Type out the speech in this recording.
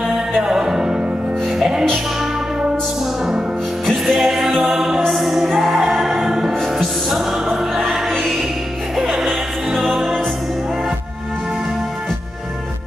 Door and try to smile, 'cause there's no place in heaven for someone like me, and there's no place in heaven.